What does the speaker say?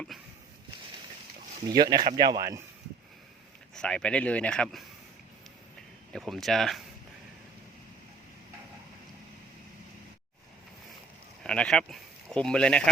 มีเยอะนะครับหญ้าหวาน ใส่ไปได้เลยนะครับ เดี๋ยวผมจะ เอานะครับ คุมไปเลยนะครับ